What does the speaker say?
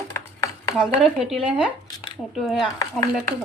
ভালদৰে ফেটিলেহে সেইটো সেই অমলেটটো।